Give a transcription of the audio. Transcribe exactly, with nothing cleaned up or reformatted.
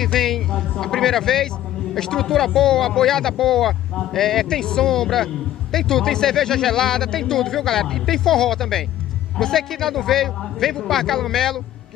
Vem a primeira vez, estrutura boa, boiada boa, é, tem sombra, tem tudo, tem cerveja gelada, tem tudo, viu, galera? E tem forró também. Você que ainda não veio, vem pro Parque Alan Melo.